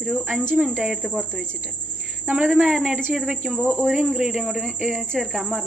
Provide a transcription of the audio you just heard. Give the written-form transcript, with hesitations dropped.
ഒരു 5 മിനിറ്റായി എടുത്ത് പുറത്ത് വെച്ചിട്ട് നമ്മളിത് മാരിനേറ്റ് ചെയ്ത് വെക്കുമ്പോൾ ഒരു ഇൻഗ്രീഡിയൻ കൂടി ചേർക്കാൻ മറന്നു.